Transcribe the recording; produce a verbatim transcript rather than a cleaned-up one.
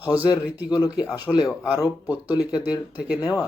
হজের রীতিগুলো কি আসলেও আরব পৌত্তলিকদের থেকে নেওয়া?